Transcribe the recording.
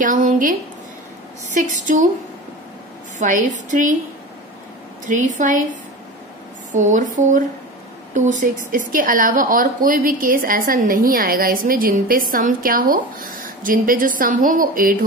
क्या होंगे? 6 2 5 3 3 5 4 4 2 6। इसके अलावा और कोई भी केस ऐसा नहीं आएगा इसमें जिन पे सम क्या हो, जिन पे जो सम हो वो 8 हो।